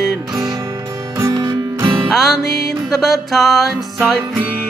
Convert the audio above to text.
And in the bad times I feel.